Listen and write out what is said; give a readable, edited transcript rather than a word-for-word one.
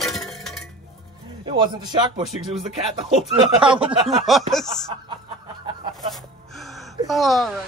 It wasn't the shock bushings, it was the cat the whole time. It probably was. All right.